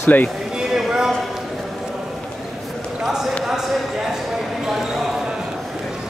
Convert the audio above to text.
Lee. That's it, yes.